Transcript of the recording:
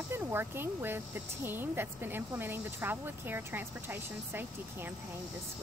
I've been working with the team that's been implementing the Travel with Care Transportation Safety Campaign this